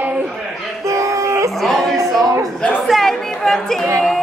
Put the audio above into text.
This Are all these songs? Is that Save me from tears.